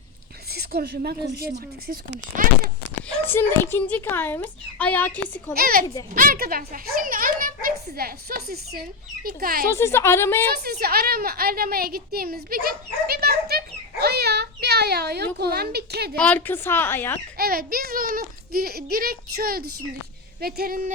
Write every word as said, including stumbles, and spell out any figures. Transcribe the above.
Siz konuşun, ben konuştum artık. Siz konuşun. Şimdi ikinci hikayemiz ayağı kesik olan Evet kedi. arkadaşlar, şimdi anlattık size sosisin hikayesini. Sosisi aramaya Sosisi arama, aramaya gittiğimiz bir gün bir baktık ayağı bir ayağı yok, olan bir kedi. Arka sağ ayak. Evet, biz de onu di- direkt şöyle düşündük. Veteriner.